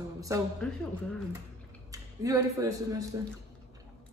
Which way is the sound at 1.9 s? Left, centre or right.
Centre.